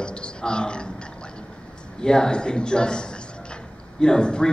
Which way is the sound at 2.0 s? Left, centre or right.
Centre.